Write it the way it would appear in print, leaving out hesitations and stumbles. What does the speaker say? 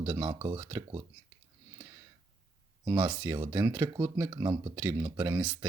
Одинакових трикутники. У нас є один трикутник, нам потрібно перемістити.